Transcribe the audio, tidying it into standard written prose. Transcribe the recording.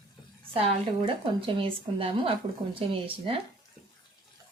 Salt కూడా కొంచెం వేసుకుందాము. అప్పుడు కొంచెం వేసిన.